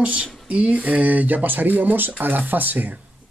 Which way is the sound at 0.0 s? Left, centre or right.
Right.